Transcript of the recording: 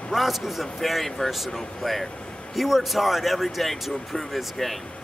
Roscoe's a very versatile player. He works hard every day to improve his game.